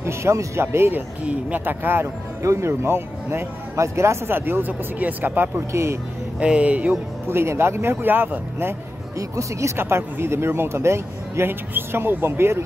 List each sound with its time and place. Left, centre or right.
0.0 s speech: right
1.2 s speech: centre
1.6 s speech: right
2.4 s speech: right
5.7 s speech: right
6.4 s speech: centre
7.2 s speech: right
9.3 s speech: right
9.8 s speech: right